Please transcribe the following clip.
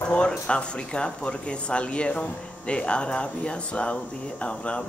Por África, porque salieron de Arabia Saudí, Arabia.